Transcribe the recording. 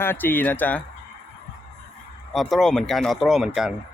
5G นะจ๊ะ ออโต้เหมือนกัน ออโต้เหมือนกัน